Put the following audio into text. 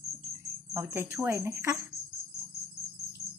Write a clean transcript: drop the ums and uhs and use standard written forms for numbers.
เอาใจช่วยนะคะ